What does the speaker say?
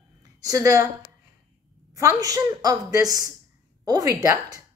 So the function of this oviduct